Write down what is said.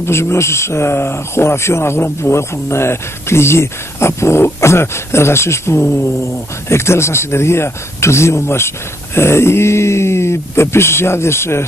Αποζημιώσεις χωραφιών αγρών που έχουν πληγεί από εργασίες που εκτέλεσαν συνεργεία του Δήμου μας ή επίσης οι άδειες.